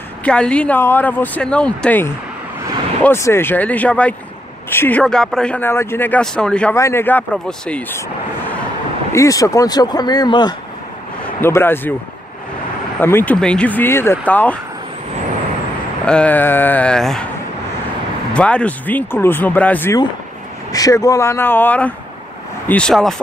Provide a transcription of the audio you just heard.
Que ali na hora você não tem. Ou seja, ele já vai te jogar para a janela de negação, ele já vai negar para você isso. Isso aconteceu com a minha irmã no Brasil. Tá muito bem de vida, tal. Vários vínculos no Brasil. Chegou lá na hora, isso ela